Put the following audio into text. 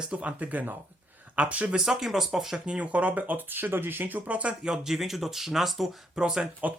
Testów antygenowych. A przy wysokim rozpowszechnieniu choroby od 3 do 10% i od 9 do 13% od.